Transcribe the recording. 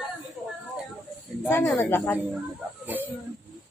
Sana naglakad? Yung nag-akyat.